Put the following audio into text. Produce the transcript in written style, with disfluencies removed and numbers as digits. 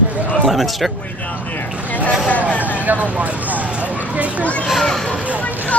Leominster.